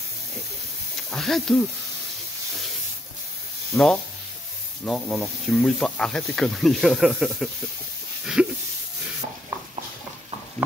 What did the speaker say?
Arrête! Non. Non, non, non, tu me mouilles pas. Arrête tes conneries.